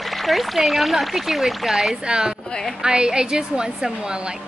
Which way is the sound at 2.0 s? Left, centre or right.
Centre.